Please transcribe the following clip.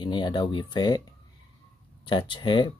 Ini ada WiFi, cache,